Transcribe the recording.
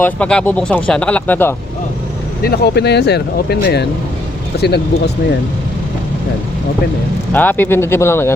Tapos pagka bubuksan ko siya, nakalock na to. Oh. Hindi, naka-open na yan, sir. Open na yan. Kasi nagbukas na yan. Yan, open na yan. Ah, pipindutin mo lang na.